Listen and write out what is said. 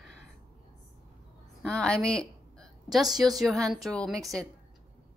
I mean, just use your hand to mix it.